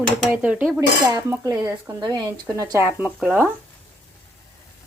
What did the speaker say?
ఉల్లిపాయతోటి ఇప్పుడు ఈ చేప ముక్కలు వేసేసుకుందాం. వేయించుకున్న చేప ముక్కలు.